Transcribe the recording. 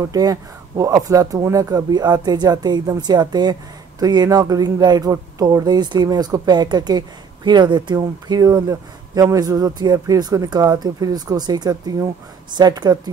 छोटे हैं, वो अफलातून है, कभी आते जाते एकदम से आते हैं, तो ये ना रिंग लाइट वो तोड़ दे, इसलिए मैं उसको पैक करके फिर रख देती हूँ। फिर जब मुझे ज़रूरत होती है फिर उसको निकालती हूँ, फिर इसको सही करती हूँ, सेट करती हूँ।